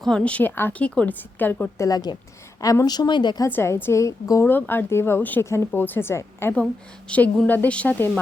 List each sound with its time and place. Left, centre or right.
0.0 s a woman's voice: centre
1.8 s a woman's voice: left
3.5 s a woman's voice: left
4.4 s a woman's voice: left
7.1 s a woman's voice: centre